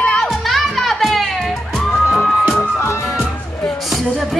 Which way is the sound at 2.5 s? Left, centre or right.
Left.